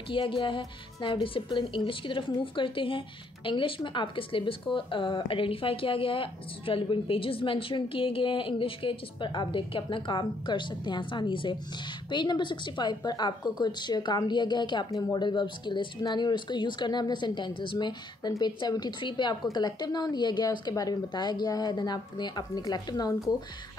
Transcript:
किया गया है। Now discipline English की तरफ मूव करते हैं। इंग्लिश में आपके सिलेबस को आइडेंटिफाई किया गया है, relevant pages mention किए गए हैं इंग्लिश के, जिस पर आप देख के अपना काम कर सकते हैं आसानी से। पेज नंबर 65 पर आपको कुछ काम दिया गया है कि आपने मॉडल वर्ब्स की लिस्ट बनानी है और उसको यूज़ करना है अपने सेंटेंसेस में। Then page 73 पे आपको कलेक्टिव नाउन दिया गया है, उसके बारे में बताया गया है। Then आपने अपने कलेक्टिव नाउन को